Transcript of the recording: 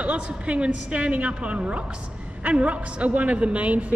Lots of penguins standing up on rocks, and rocks are one of the main